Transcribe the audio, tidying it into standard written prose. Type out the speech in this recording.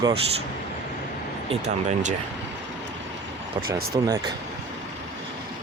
Goszcz i tam będzie poczęstunek.